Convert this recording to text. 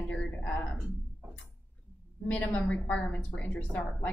Minimum requirements for interest are. Like